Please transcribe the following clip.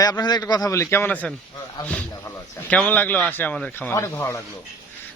ভাই, আপনার সাথে একটা কথা বলি, কেমন আছেন? আলহামদুলিল্লাহ ভালো আছে। কেমন লাগলো আসে আমাদের খামারে? অনেক ভালো লাগলো।